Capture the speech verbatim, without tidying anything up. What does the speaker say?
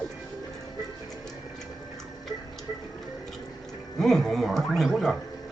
음, 너무 한번 해보자.